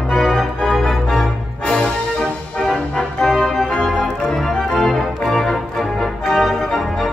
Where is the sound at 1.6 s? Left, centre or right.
Left.